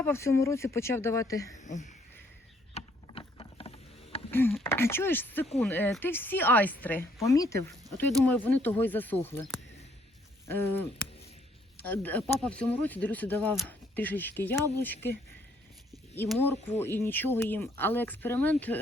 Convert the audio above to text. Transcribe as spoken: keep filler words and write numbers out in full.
Папа в цьому році почав давати. О. Чуєш, секунд, е, ти всі айстри помітив? А то я думаю, вони того й засохли. Е, д- Папа в цьому році, дивлюся, давав трішечки яблучки і моркву, і нічого їм. Але експеримент.